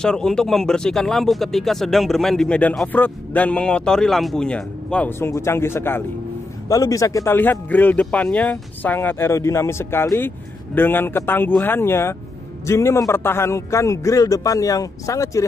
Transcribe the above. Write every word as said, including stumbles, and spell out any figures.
Untuk membersihkan lampu ketika sedang bermain di medan off-road dan mengotori lampunya. Wow, sungguh canggih sekali. Lalu bisa kita lihat grill depannya sangat aerodinamis sekali. Dengan ketangguhannya, Jimny mempertahankan grill depan yang sangat ciri.